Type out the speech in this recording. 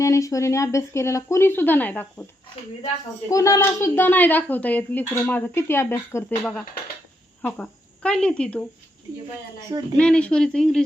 ज्ञानेश्वरीने अभ्यास केलेला कोणी सुद्धा नाही दाखवत. कोणाला सुद्धा नाही दाखवता येत. लेकरू माझं किती अभ्यास करते बघा. हो का? काय लिहिते तू? ज्ञानेश्वरीचं इंग्लिश.